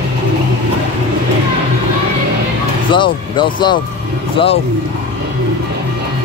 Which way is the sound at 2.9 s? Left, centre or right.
Centre.